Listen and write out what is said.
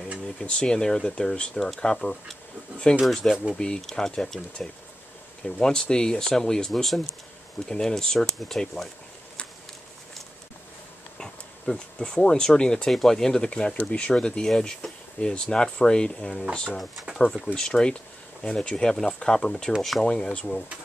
And you can see in there that there are copper fingers that will be contacting the tape. Okay, once the assembly is loosened, we can then insert the Tapelight. Before inserting the Tapelight into the connector, be sure that the edge is not frayed and is perfectly straight, and that you have enough copper material showing, as we'll